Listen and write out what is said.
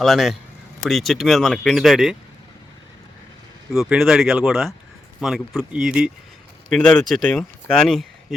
అలానే ఇప్పుడు ఈ చెట్టు మీద మనకి పెండిదాడి, ఇగో పెండిదాడి గెల కూడా మనకి ఇప్పుడు ఇది పిండిదాడి వచ్చే టైం. కానీ ఈ